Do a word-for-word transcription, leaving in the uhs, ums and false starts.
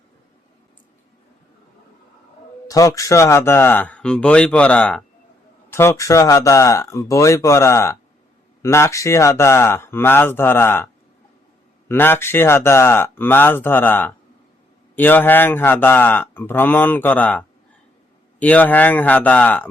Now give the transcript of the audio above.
থকস হাদা বই পড়া, থকস হাদা বই পড়া। নাকশি হাদা মাছ ধরা, নাকশি হাদা মাছ ধরা। ইয়হ্যাং হাদা ভ্রমণ করা, ইয়হ্যাং হাদা।